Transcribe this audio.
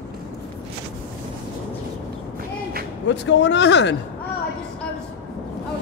What's going on? Oh, I was.